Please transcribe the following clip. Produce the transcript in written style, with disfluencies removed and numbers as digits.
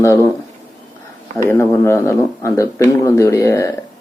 இருந்தாலும் அது என்ன பொருளாக இருந்தாலும் அந்த பெண் குழந்தையுடைய.